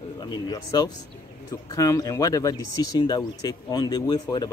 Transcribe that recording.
I mean yourselves, to come and whatever decision that we take on the way forward.